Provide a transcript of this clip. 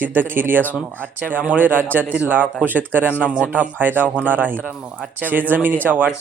सिद्ध केली असून त्यामुळे राज्यातील लाखो शेतकऱ्यांना मोठा फायदा होणार आहे. शेतजमिनीच्या.